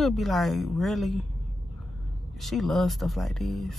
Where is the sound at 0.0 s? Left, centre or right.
Centre.